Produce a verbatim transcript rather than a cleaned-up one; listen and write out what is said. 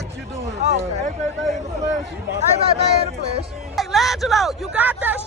You doing, Oh, okay. Hey, baby, in the flesh. Hey, baby, in the flesh. Hey, Langelo, you got that?